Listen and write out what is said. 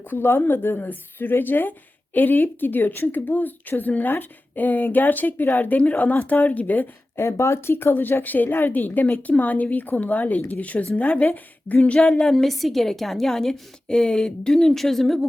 Kullanmadığınız sürece eriyip gidiyor. Çünkü bu çözümler gerçek birer demir anahtar gibi baki kalacak şeyler değil. Demek ki manevi konularla ilgili çözümler ve güncellenmesi gereken, yani dünün çözümü.